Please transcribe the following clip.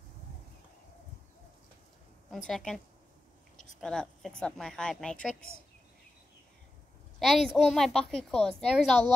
One second. Just gotta fix up my hide matrix. That is all my Bakucores. There is a